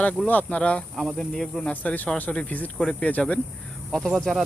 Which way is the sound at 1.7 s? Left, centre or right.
Left.